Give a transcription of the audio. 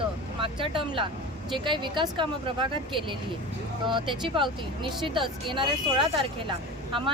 मागच्या टर्मला जे काही विकास कामं प्रभागात केलेली आहे, त्याची पावती निश्चितच येणाऱ्या 16 तारखेला आम्हा.